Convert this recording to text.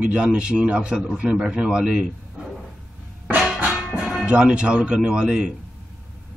जान नशीन, आपके साथ उठने बैठने वाले, जान निछावर करने वाले।